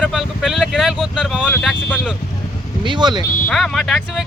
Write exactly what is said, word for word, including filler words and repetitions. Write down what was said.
రూపాయలకు పెళ్ళిళ్ళ కిరాయిలు పోతున్నారు మా వాళ్ళు, ట్యాక్సీ బండ్లు. మీ వాళ్ళే? ఆ, మా ట్యాక్సీ.